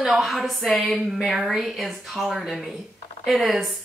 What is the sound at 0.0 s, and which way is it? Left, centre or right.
Speech, centre.